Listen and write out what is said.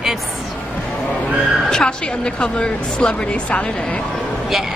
It's Trashy Undercover Celebrity Saturday. Yeah.